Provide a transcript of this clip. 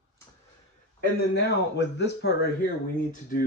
And then now with this part right here, we need to do